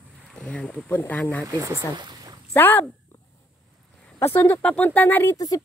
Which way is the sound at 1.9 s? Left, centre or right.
Right.